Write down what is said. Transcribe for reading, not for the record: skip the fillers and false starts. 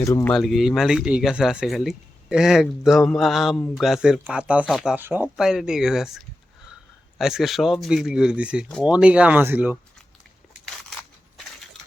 Room মালিক, এই মালিক এই গাছে আছে খালি। একদম আম গাছের পাতা সাতা সব বাইরে নিয়ে গেছে আজকে। আজকে সব বিক্রি করে দিছে, অনেক আম আছিল।